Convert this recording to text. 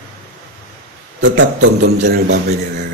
Tetap tonton channel Bapak ini.